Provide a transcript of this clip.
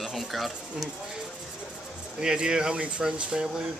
The home crowd. Mm-hmm. Any idea how many friends, family?